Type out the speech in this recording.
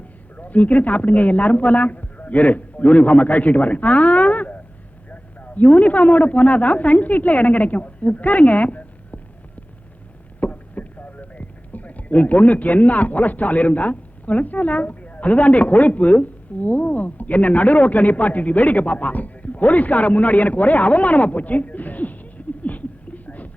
சீக்கிரம் சாப்பிடுங்க, எல்லாரும் போலாம். இரு, யூனிஃபார்மை கழட்டிட்டு வரேன். யூனிஃபார்மோட போனாதான் ஃப்ரண்ட் சீட்ல இடம் கிடைக்கும். உட்காருங்க. உன் பொண்ணுக்கு என்ன கொலஸ்ட்ரால் இருந்தா? கொலஸ்ட்ராலா? அதுதான்டி கொழுப்பு. ஓ. என்ன நடு ரோட்ல நிப்பாட்டிட்டு வேடிக்கை பாப்பா. போலீஸ்கார முன்னாடி எனக்கு ஒரே அவமானமா போச்சு.